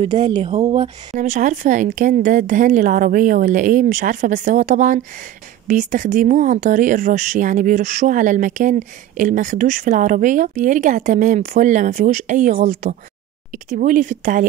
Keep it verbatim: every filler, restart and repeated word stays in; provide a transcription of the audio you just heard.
ده اللي هو أنا مش عارفة ان كان ده دهان للعربية ولا إيه، مش عارفة، بس هو طبعا بيستخدموه عن طريق الرش، يعني بيرشوه على المكان المخدوش في العربية بيرجع تمام فلة ما فيهوش اي غلطة. اكتبولي في التعليقات.